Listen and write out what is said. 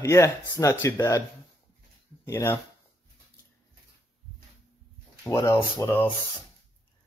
Yeah, it's not too bad, you know. What else? What else?